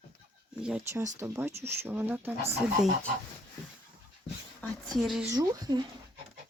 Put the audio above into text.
Я часто бачу, що вона там сидить. А ці рижухи.